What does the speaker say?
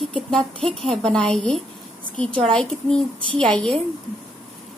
कितना थिक है बनाए ये, इसकी चौड़ाई कितनी अच्छी आई है।